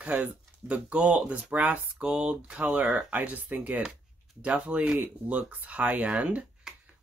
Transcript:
Because the gold, this brass gold color, I just think it definitely looks high-end.